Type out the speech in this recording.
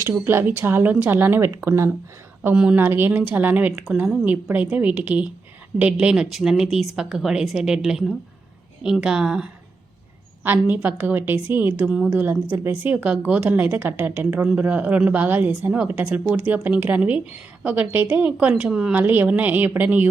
Text బుక్లు అవి చాలా నుంచి అలానే పెట్టుకున్నాను. ఒక 3-4 ఏళ్ళ నుంచి అలానే పెట్టుకున్నాను. ఇప్పుడైతే వీటికి డెడ్ లైన్ వచ్చింది, అన్నీ తీసి పక్కకు పడేసే డెడ్ లైన్. ఇంకా అన్నీ పక్కకు పెట్టేసి దుమ్ము ధూళి అంతా దులిపేసి ఒక గోతంలో అయితే కట్టకట్టాను. రెండు భాగాలు చేశాను. ఒకటి అసలు పూర్తిగా పనికిరానివి, ఒకటైతే కొంచెం మళ్ళీ ఏమన్నా ఎప్పుడైనా.